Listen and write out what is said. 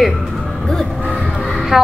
Good. How